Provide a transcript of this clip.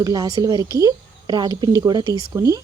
గ్లాసుల వరకు రాగిపిండి కూడా తీసుకుని.